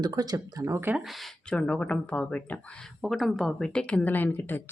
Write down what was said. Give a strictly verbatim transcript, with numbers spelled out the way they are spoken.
ఎందుకో చెప్తాను, ఓకేనా? చూడండి, ఒకటం పావు పెట్టాం. ఒకటం పావు పెట్టి కింద లైన్కి టచ్.